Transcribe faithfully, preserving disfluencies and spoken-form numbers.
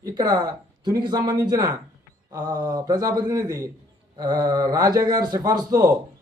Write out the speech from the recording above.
ఇక్కడ తునికి సంబంధించిన ఆ, ప్రజాప్రతినిధి ఆ, రాజా గారి సిఫార్సుతో.